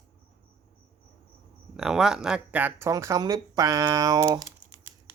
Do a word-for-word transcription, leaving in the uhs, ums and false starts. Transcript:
นวะหน้ากากทองคำหรือเปล่า